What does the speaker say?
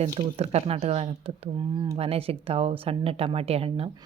ಅಂತೂ ಉತ್ತರ ಕರ್ನಾಟಕದಾಗಂತೂ ತುಂಬಾ ಸಿಗ್ತಾವೆ ಸಣ್ಣ ಟಮಾಟೆ ಹಣ್ಣು.